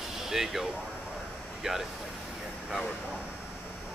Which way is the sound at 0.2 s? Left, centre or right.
Centre.